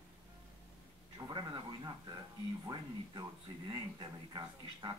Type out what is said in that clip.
По време на войната и военните от Съединените американски щати.